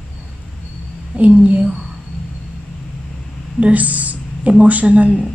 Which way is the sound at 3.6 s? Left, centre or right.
Right.